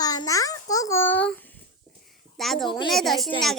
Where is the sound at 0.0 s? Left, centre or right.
Centre.